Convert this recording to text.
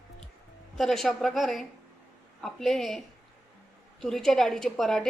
तर अशा प्रकारे आपले हे तुरीच्या डाळीचे पराठे.